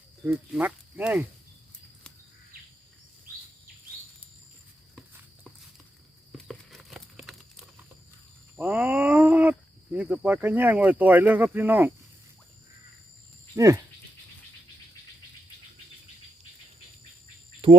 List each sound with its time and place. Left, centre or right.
0.3 s speech: centre
6.3 s horse: centre
8.5 s speech: centre
13.6 s speech: centre
17.6 s cricket: right